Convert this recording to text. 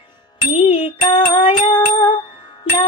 ही काया.